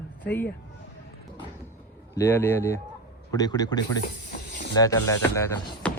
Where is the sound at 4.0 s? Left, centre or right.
Left.